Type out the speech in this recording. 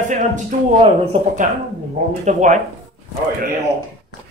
Faire un petit tour, je ne sais pas quand, ils vont venir te voir. Ah oui, ils viendront.